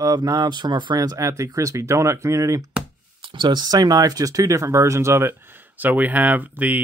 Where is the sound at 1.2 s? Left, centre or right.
Right.